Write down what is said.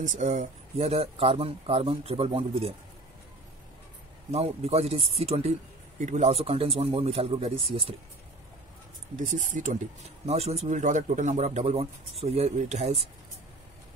Here the carbon carbon triple bond will be there. Now because it is C20, it will also contains one more methyl group, that is CH3. This is C20. Now students, we will draw the total number of double bond. So here it has